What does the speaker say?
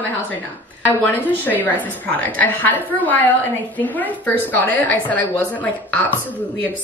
My house right now. I wanted to show you guys this product. I've had it for a while, and I think when I first got it, I said I wasn't like absolutely obsessed.